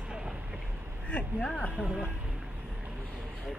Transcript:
Yeah.